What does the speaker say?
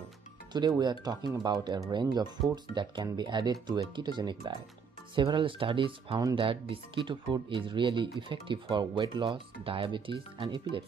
Today we are talking about a range of foods that can be added to a ketogenic diet. Several studies found that this keto food is really effective for weight loss, diabetes and epilepsy.